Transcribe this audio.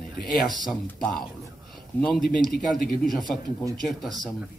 E a San Paolo. Non dimenticate che lui ci ha fatto un concerto a San